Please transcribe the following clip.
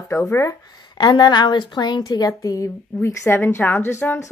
Over. And then I was playing to get the week 7 challenges done.